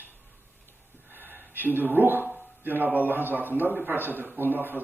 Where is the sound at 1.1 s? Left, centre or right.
Right.